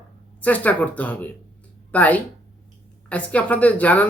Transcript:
চেষ্টা করতে হবে। তাই আজকে আপনাদের জানানো।